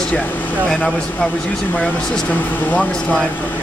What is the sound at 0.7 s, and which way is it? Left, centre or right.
Speech, centre.